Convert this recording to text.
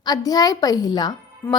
अध्याय पहिला.